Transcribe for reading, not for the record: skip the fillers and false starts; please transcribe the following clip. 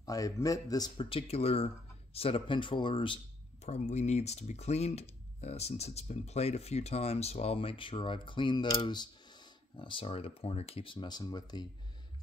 I admit this particular set of pinch rollers probably needs to be cleaned since it's been played a few times, so I'll make sure I've cleaned those. Sorry, the pointer keeps messing with the